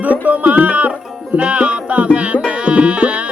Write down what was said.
তোমার নাতা।